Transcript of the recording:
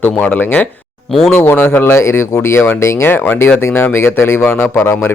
மாடலுங்க. மூணு ஓனர்களில் இருக்கக்கூடிய வண்டிங்க. வண்டி பார்த்திங்கன்னா மிக தெளிவான பராமரிப்பு.